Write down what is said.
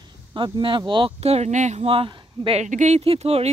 अब मैं वॉक करने वहाँ बैठ गई थी थोड़ी।